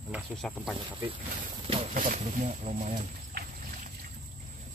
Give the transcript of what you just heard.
Memang susah tempatnya, tapi kalau dapat belutnya lumayan.